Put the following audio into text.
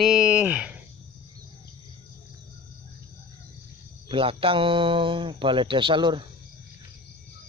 Ini belakang balai desa, lur.